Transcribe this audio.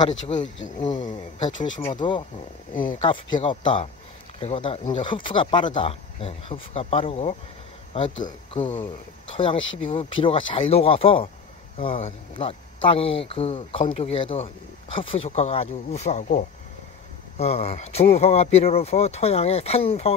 가르치고 배추를 심어도 가스 피해가 없다. 그리고 이제 흡수가 빠르다. 예, 흡수가 빠르고 그 토양 시비 후 비료가 잘 녹아서 땅이 그 건조기에도 흡수 효과가 아주 우수하고, 중성화 비료로서 토양의 산성.